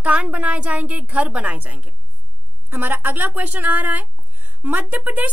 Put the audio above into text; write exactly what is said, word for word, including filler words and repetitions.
मकान बनाए जाएंगे, घर बनाए जाएंगे। हमारा अगला क्वेश्चन आ रहा है, मध्य प्रदेश।